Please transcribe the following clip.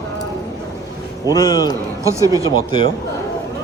오늘 컨셉이 좀 어때요?